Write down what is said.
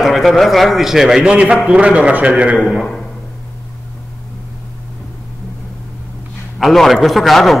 Metà della frase diceva: in ogni fattura ne dovrà scegliere uno. Allora in questo caso.